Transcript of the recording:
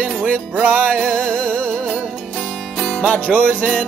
With briars, my joys and